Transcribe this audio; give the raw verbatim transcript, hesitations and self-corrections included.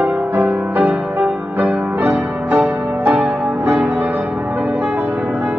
(no speech)